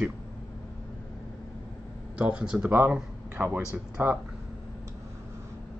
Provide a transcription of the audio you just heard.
Dolphins at the bottom, Cowboys at the top.